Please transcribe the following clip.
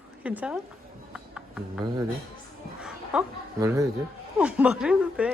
괜찮아? 말해야 돼? 어? 말해야 돼? 말해도 돼.